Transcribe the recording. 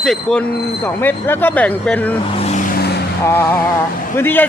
10คูณ2เมตร แล้วก็แบ่งเป็น พื้นที่ใช้